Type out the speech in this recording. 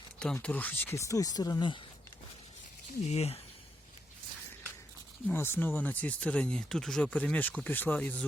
Там трошечки з тої сторони є. Ну, основа на цій стороні. Тут вже перемішку пішла із.